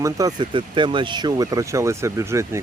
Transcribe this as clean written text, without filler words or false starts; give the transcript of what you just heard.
Документації, це те, на що витрачалися бюджетні.